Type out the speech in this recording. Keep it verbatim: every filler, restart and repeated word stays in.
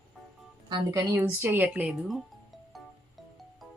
అందుకని యూజ్ చేయట్లేదు.